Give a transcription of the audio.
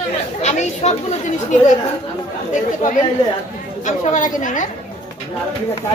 আমি সবগুলো জিনিস নিব এখন, দেখতে পাবেন। আমি সবার আগে নিই না।